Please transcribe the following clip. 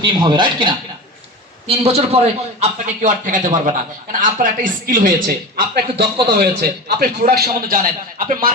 Team হবে, right কিনা? 3 বছর পরে আপনাকে কেউ আর ঠেকাতে পারবে না, কারণ আপনার একটা স্কিল হয়েছে, আপনার একটা দক্ষতা হয়েছে, আপনি প্রোডাক্ট সম্বন্ধে জানেন, আপনি।